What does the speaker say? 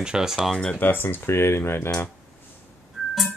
Intro song that Dustin's creating right now.